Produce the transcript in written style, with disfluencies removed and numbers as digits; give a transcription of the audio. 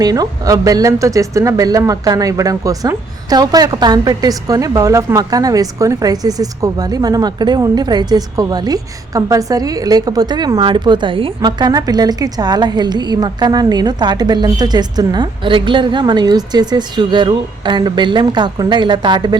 నేను బెల్లంతో చేస్తున్న బెల్లం మక్కానా ఇవ్వడం కోసం స్టవ్ పై ఒక పాన్ పెట్టేసుకొని బౌల్ ఆఫ్ మక్కానా వేసుకొని ఫ్రై చేసేసుకోవాలి. మనం అక్కడే ఉండి ఫ్రై చేసుకోవాలి కంపల్సరీ, లేకపోతే మాడిపోతాయి. మక్కానా పిల్లలకి చాలా హెల్దీ. ఈ మక్కానా నేను తాటి బెల్లంతో చేస్తున్నా. రెగ్యులర్గా మనం యూజ్ చేసే షుగరు అండ్ బెల్లం కాకుండా ఇలా తాటి బెల్లం.